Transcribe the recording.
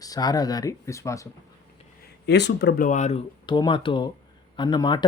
సారా గారి విశ్వాసం. యేసు ప్రభుల వారు తోమాతో అన్న మాట.